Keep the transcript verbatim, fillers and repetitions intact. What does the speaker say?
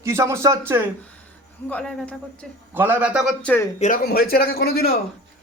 কি সমস্যা হচ্ছে? গলায় ব্যথা করছে। গলায় ব্যথা করছে। এরকম হয়েছে এর আগে কোনোদিনও?